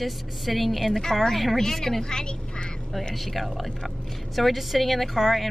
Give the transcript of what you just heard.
Just sitting in the car and we're just gonna lollipop. Oh yeah, she got a lollipop. So we're just sitting in the car and